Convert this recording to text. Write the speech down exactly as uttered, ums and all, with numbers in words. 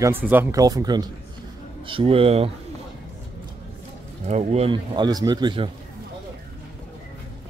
Ganzen Sachen kaufen könnt. Schuhe, ja, Uhren, alles Mögliche.